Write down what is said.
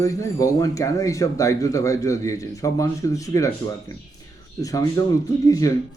হয়েছিলেন, ভগবান কেন এইসব দারিদ্রতা ফারিদ্রতা দিয়েছেন, সব মানুষকে তো সুখে রাখতে পারতেন। তো স্বামীজি তখন উত্তর দিয়েছিলেন।